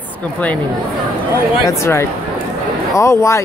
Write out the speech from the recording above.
Complaining. That's right. All white.